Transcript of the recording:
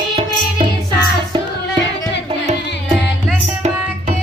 मेरी सासू लगत है। ललनवा के।